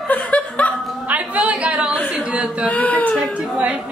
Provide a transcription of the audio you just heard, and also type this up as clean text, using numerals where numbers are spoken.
I feel like I'd honestly do that though. I'd be protecting my